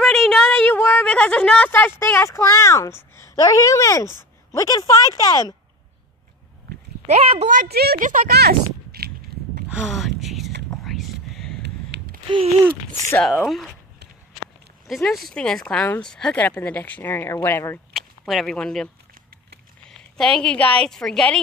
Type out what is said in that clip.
Already know that you were, because there's no such thing as clowns. They're humans. We can fight them. They have blood too, just like us. Oh, Jesus Christ. So, there's no such thing as clowns. Hook it up in the dictionary or whatever. Whatever you want to do. Thank you guys for getting